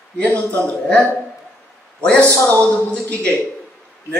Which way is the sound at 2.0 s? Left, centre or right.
Centre.